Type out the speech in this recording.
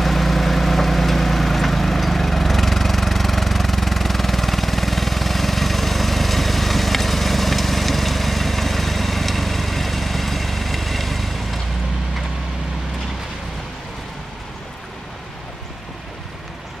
(no speech)